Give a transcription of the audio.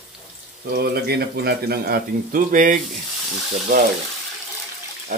So, lagay na po natin ang ating tubig, yung sabaw.